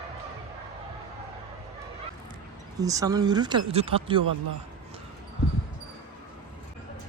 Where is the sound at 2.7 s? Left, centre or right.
Centre.